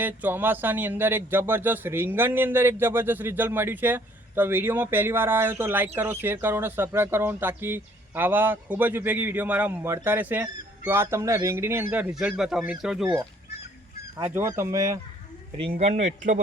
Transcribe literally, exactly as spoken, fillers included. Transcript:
ચોમાસાની અંદર એક જબરજસ્ત રીંગણની અંદર એક જબરજસ્ત રિઝલ્ટ મળ્યું છે. તો વિડીયોમાં પહેલી વાર આવ્યો તો લાઇક કરો, શેર કરો અને સબસ્ક્રાઈબ કરો, તાકી આવા ખૂબ જ ઉપયોગી વિડીયો મારા મળતા રહેશે. તો આ તમને રીંગણીની અંદર રિઝલ્ટ બતાવો મિત્રો, જુઓ, આ જુઓ તમે રીંગણનો એટલો.